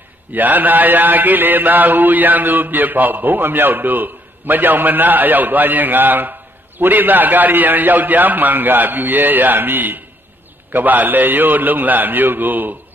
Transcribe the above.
ယာနာယာကိလေသာဟုရန်သူပြစ်ဖောက်ဘုံအမြောက်တို့မကြောက်မနာအရောက်သွားခြင်းကပုရိသကာရိယံယောက်ျားမှန်ကပြုရဲရမည်ကပလေယိုလုံးလမျိုးကို။